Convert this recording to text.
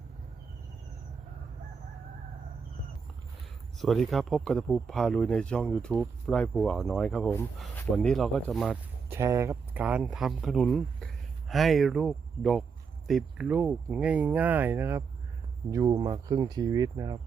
สวัสดีครับ พบกับตะภูพาลุยในช่อง YouTube ไร่ภูอ่าวน้อยครับผม วันนี้เราก็จะมาแชร์ครับการทำขนุน ให้ลูกดกติดลูกง่ายๆนะครับ อยู่มาครึ่งชีวิตนะครับ